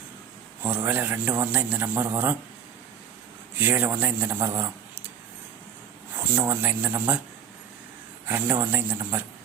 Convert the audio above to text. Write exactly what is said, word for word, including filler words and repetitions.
ஒருவேளை ரெண்டு வந்தால் இந்த நம்பர் வரும், ஏழு வந்தால் இந்த நம்பர் வரும், ஒன்று வந்தால் இந்த நம்பர், ரெண்டு வந்தால் இந்த நம்பர்.